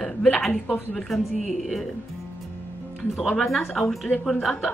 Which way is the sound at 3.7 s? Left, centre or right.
Centre.